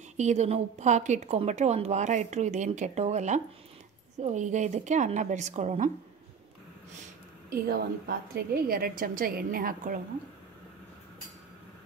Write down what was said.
ಈಗ ಇದನ್ನು ಉಪ್ಪು ಹಾಕಿ ಇಟ್ಕೊಂಬಿಟ್ರೆ ಒಂದು ವಾರ ಇಟ್ಟರು ಇದೇನು ಕೆಟ್ಟೋಗಲ್ಲ. ಸೊ ಈಗ ಇದಕ್ಕೆ ಅನ್ನ ಬೆರೆಸ್ಕೊಳ್ಳೋಣ. ಈಗ ಒಂದು ಪಾತ್ರೆಗೆ 2 ಚಮಚ ಎಣ್ಣೆ ಹಾಕ್ಕೊಳ್ಳೋಣ.